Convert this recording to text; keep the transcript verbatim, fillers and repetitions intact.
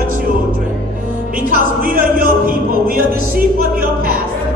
Children, because we are your people. We are the sheep of your pasture.